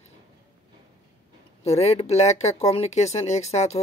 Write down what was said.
Red black का communication एक साथ हो।